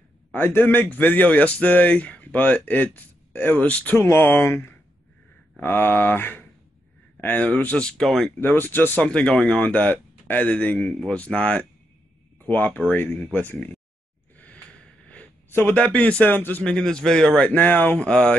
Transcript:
I did make video yesterday, but it was too long, and it was just going, there was just something going on that editing was not cooperating with me. So with that being said, I'm just making this video right now.